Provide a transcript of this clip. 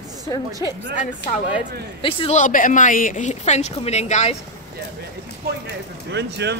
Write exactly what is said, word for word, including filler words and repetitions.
Some chips and a salad. This is a little bit of my French coming in, guys. Yeah, if you point at it, French.